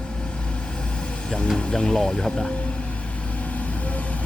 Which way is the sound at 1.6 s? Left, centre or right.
Left.